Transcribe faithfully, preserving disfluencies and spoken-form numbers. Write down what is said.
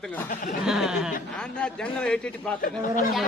நான் தான் ஜன்னலை எட்டி எட்டி பார்த்தேன்.